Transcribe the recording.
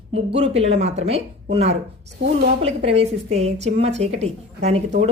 ముగ్గురు పిల్లలు మాత్రమే ఉన్నారు. స్కూల్ లోపలికి ప్రవేశిస్తే చిమ్మ చీకటి, దానికి తోడు.